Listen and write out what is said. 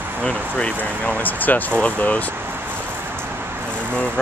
Luna 3 being the only successful of those. And we move